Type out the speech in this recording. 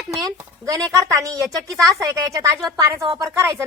Main गणे करताना या चक्कीचा असं आहे का याच्यात अजिबात पाण्याचा वापर करायचा.